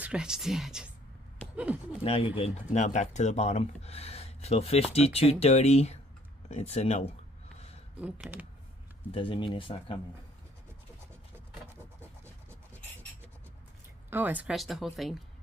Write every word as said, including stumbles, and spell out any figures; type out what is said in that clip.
Scratch the edges. Now you're good. Now back to the bottom. So fifty-two thirty, it's a no. Okay. Doesn't mean it's not coming. Oh, I scratched the whole thing.